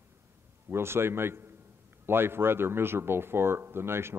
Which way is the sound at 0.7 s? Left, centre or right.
Right.